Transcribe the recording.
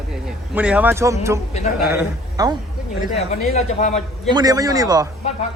มื้อนี้เขามาชม เป็นทางไหน เอ้า ก็อยู่แต่วันนี้เราจะพามาเยี่ยม มื้อนี้มาอยู่นี่บ่ บ้านพัก